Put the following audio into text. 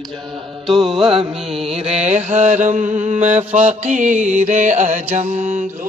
तो अमीर हरम मैं फ़कीर अजम।